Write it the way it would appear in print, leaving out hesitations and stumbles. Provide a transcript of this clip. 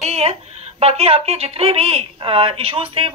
है। बाकी आपके जितने भी इश्यूज थे।